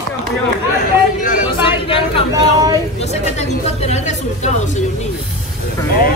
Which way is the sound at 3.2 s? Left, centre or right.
Left.